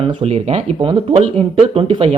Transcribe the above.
சொல்லியிருக்கேன். இப்போ வந்து 12 into 25.